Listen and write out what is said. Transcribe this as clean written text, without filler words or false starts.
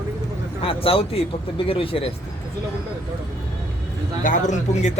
हा, चावती, फक्त बिगर विषारी असते. घाबरून पुंगी.